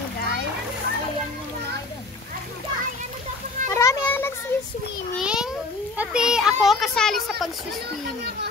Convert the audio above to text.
Guys. Marami ang nagsiswimming. Pati ako kasali sa pagsiswimming.